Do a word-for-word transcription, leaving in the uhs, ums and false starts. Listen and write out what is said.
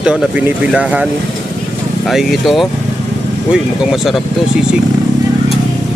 Ito na pinipilahan ay ito. Uy, mukhang masarap to, sisig.